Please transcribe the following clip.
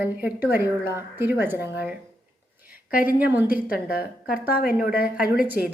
8 വരെയുള്ള തിരുവചനങ്ങൾ. കരിഞ്ഞ മുന്തിരിത്തണ്ട്. കർത്താവ് എന്നോട് അരുളിച്ചെയ്തു.